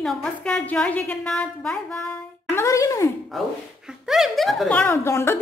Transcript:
ନମସ୍କାର, ଜୟ Jagannath, bye bye. କାନ ଧରିକି ନୁହେଁ, ଆଉ ହାତରେ ଏମିତି। ହାତରେ? କଣ ଦଣ୍ଡ।